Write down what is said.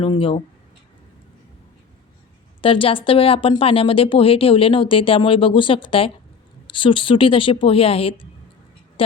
घेऊ. तर जास्त वेळ आपण पाण्यामध्ये पोहे ठेवले नव्हते, त्यामुळे बघू शकताय सुटसुटीत असे पोहे आहेत.